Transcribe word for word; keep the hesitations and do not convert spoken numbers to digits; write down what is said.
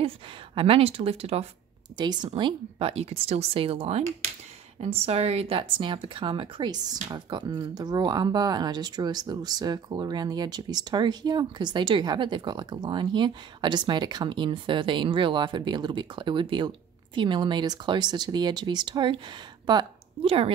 I managed to lift it off decently, but you could still see the line. And so that's now become a crease. I've gotten the raw umber and I just drew this little circle around the edge of his toe here, because they do have it. They've got like a line here. I just made it come in further. In real life, it'd be a little bit, it would be a few millimeters closer to the edge of his toe, but you don't really